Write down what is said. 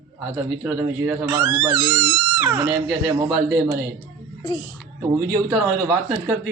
હા, તો મિત્રો, તમે જોઈ રહ્યા છો, મારા મોબાઈલ લે, મને એમ કહે છે મોબાઈલ દે મને. તો હું વિડીયો ઉતારવાનો તો વાત નથી કરતી.